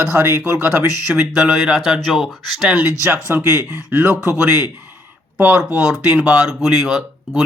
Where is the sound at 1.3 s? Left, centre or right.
Centre.